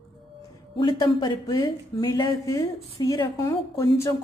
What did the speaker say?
உளுத்தம் பருப்பு, மிளகு, சீரகம், கொஞ்சம்.